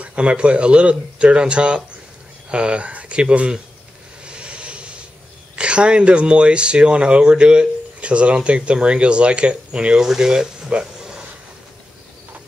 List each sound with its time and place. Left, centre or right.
0.0 s speech: centre
4.2 s vehicle: centre
5.6 s speech: centre